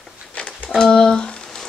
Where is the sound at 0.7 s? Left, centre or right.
Centre.